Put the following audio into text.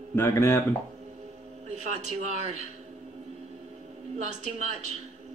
Not gonna happen. We fought too hard. Lost too much.